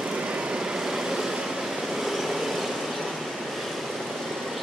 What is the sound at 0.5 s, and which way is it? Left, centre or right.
Vehicle, centre.